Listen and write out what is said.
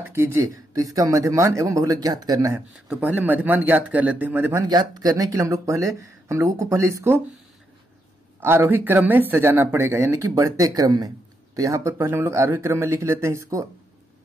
कीजिए। तो इसका मध्यमान एवं बहुलक ज्ञात करना है। तो पहले मध्यमान ज्ञात कर लेते हैं। मध्यमान ज्ञात करने के लिए हम लोगों को पहले इसको आरोही क्रम में सजाना पड़ेगा, यानी कि बढ़ते क्रम में। तो यहाँ पर पहले हम लोग आरोही क्रम में लिख लेते हैं इसको।